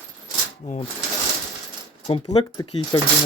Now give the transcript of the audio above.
От. Комплект такий, так би.